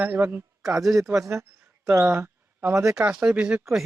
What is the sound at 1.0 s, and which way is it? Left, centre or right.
Speech, right.